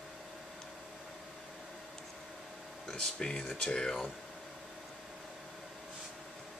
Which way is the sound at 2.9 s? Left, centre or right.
Centre.